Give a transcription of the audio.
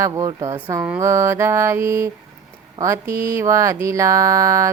बोट संग धावी अति वादिला.